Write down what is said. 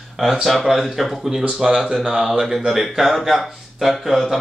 Třeba právě teďka, pokud někdo skládáte na Legendary Kyogre, tak tam